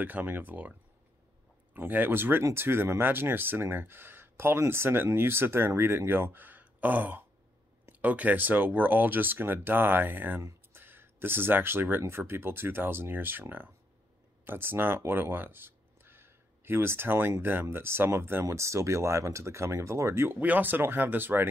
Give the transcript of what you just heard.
The coming of the Lord. Okay, it was written to them. Imagine you're sitting there. Paul didn't send it, and you sit there and read it and go, oh, okay, so we're all just going to die, and this is actually written for people 2,000 years from now. That's not what it was. He was telling them that some of them would still be alive unto the coming of the Lord. We also don't have this writing.